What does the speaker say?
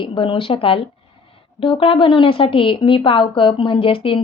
बनवू शकाल. ढोकळा बनवण्यासाठी मी पाव कप म्हणजेच 3